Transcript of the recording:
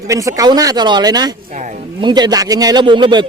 เป็นสเกลหน้าตลอดเลยนะ ใช่ มึงจะดักยังไงแล้ววงระเบิด